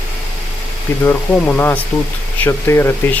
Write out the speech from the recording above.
Під верхом у нас тут 4000.